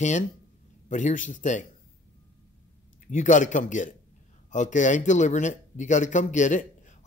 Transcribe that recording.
But here's the thing. You got to come get it. Okay, I ain't delivering it. You got to come get it.